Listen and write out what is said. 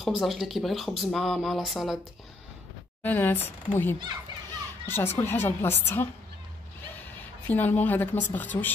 الخبز راجلي كيبغي الخبز مع la salade. بنات مهم رجعت كل حاجة لبلاصتها. Finalement هذاك ما صبغتوش.